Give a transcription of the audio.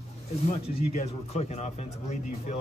As much as you guys were clicking offensively, do you feel